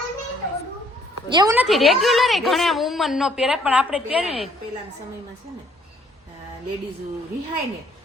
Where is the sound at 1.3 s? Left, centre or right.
Centre.